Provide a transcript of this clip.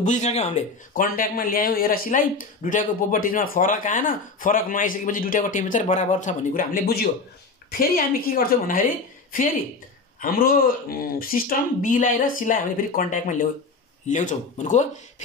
बुझिसक्यौँ हामीले, कन्ट्याक्टमा ल्यायौँ ए र सीलाई, दुइटाको प्रोपर्टिजमा फरक आएन, फरक नआइसकेपछि दुइटाको टेम्परेचर बराबर छ भन्ने कुरा हामीले बुझ्यो। फेरि हामी के गर्छौँ भन्दाखेरि फेरि हाम्रो सिस्टम बीलाई र सीलाई हामीले फेरि कन्ट्याक्टमा ल्याउँछौँ भनेको।